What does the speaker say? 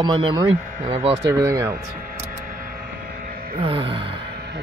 My memory, and I've lost everything else.